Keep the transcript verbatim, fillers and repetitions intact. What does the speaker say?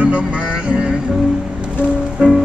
A man.